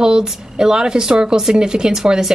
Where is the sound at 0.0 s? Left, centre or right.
Centre.